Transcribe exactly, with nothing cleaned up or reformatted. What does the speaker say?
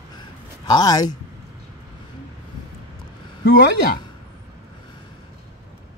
Hi. Who are ya?